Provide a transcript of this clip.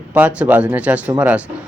5 वाजण्याच्या सुमारास.